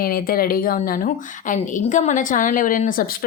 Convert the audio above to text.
నేనైతే రెడీగా ఉన్నాను. అండ్ ఇంకా మన ఛానల్ ఎవరైనా సబ్స్క్రైబ్